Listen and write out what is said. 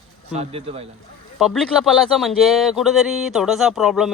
साथ देतो बैलांना. पब्लिकला पलाचा म्हणजे कुठेतरी थोडासा प्रॉब्लेम.